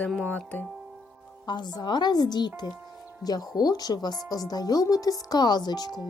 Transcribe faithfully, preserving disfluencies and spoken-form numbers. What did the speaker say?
Мати. А зараз, діти, я хочу вас ознайомити з казочкою.